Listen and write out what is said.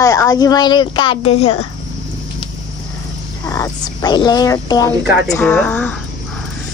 अघि मैले काट्दै थियो। पहिले रोटी। अघि काटेको।